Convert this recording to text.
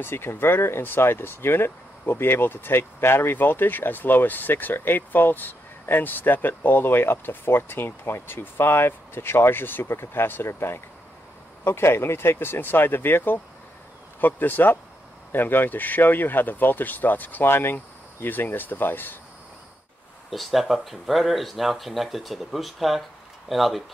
Converter inside this unit will be able to take battery voltage as low as 6 or 8 volts and step it all the way up to 14.25 to charge the supercapacitor bank. Okay, let me take this inside the vehicle, hook this up, and I'm going to show you how the voltage starts climbing using this device. The step-up converter is now connected to the BoostPak, and I'll be